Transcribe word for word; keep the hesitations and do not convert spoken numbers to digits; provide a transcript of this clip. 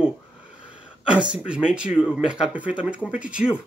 simplesmente o mercado perfeitamente competitivo.